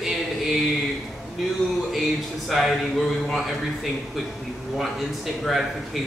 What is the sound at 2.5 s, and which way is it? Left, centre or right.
A man's voice, centre.